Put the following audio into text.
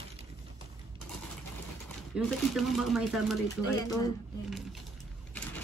Yung sa tita mo baka maisama rito. Ay, ito. Ayan na. Ayan na.